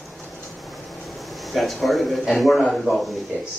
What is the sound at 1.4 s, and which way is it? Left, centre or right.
Speech, centre.